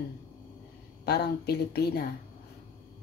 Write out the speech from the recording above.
Parang Pilipina.